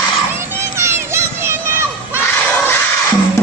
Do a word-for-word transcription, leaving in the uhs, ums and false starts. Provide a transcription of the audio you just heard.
นี่ไงโรงเรียนเรา